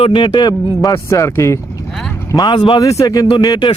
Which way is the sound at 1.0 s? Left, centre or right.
Left.